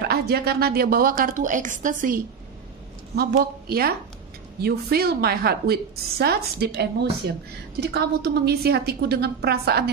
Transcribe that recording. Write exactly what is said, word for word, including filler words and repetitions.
Aja karena dia bawa kartu ecstasy. Mabok ya. You fill my heart with such deep emotion. Jadi kamu tuh mengisi hatiku dengan perasaan.